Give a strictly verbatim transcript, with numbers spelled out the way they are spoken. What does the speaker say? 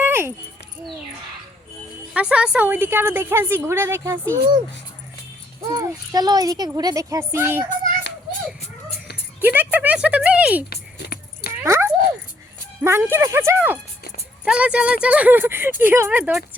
এই, আসো আসো, ওইদিকে আরো দেখে আসি, ঘুরে দেখে আসি। চলো ওইদিকে ঘুরে দেখে আসি। কি দেখতে পেয়েছো তুমি? হ্যাঁ? মাংকি দেখেছো? চলো চলো চলো, কিভাবে দৌড়ছে।